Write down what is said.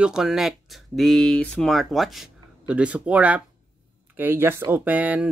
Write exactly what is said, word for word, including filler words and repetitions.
You connect the smartwatch to the support app. Okay, just open.